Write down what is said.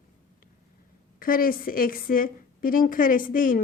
Karesi eksi 1'in karesi değil.